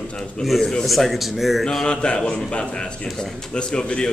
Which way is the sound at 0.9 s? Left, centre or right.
Centre.